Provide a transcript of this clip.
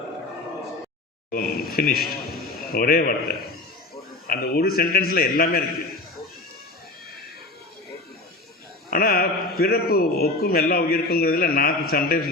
Finished. ஒரே வார்த்தை. அந்த ஒரு சென்டென்ஸில் எல்லாமே இருக்குது. ஆனால் பிறப்பு ஒக்கும் எல்லா உயிருக்குங்கிறதுல நான் சம்டைம்ஸ்.